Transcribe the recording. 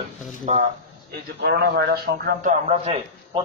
বা এই যে করোনা ভাইরাস সংক্রান্ত আমরা যে।